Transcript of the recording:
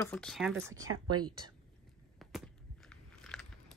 Beautiful canvas. I can't wait.